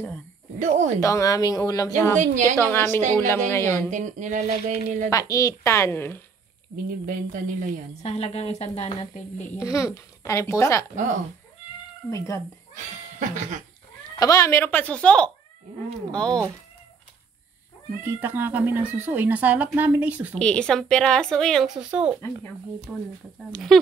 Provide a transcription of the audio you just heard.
Doon. Ito ang aming ulam sa Yung ganyan, yung ito ang aming style na ulam ganyan, ngayon. Nilalagay nila, Paitan. Binibenta nila yan. Sa halagang 100 na tigli yan. Ano pusa? Oo. Oh my God. Aba, meron pa suso. Oo. Nakita nga kami ng suso eh. Nasalap namin ay suso. Iisang piraso eh ang suso. Ay, ang hipon kasama.